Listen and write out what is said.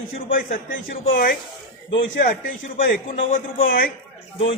80 रुपये, 87 रुपये, 288 रुपये, 89 रुपये, दोन.